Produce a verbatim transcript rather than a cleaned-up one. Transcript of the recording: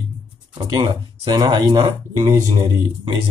ஓகேங்களா? ஸோ ஏன்னா Aina imaginary imaginary.